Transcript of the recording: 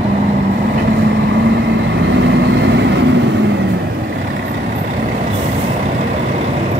(no speech)